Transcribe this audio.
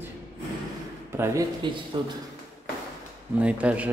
Проветрить тут на этаже.